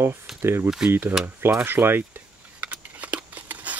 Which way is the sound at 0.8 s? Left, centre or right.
Right.